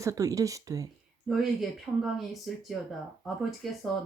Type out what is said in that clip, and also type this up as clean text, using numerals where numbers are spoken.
또 이르시되 너희에게 평강이 있을지어다. 아버지께서.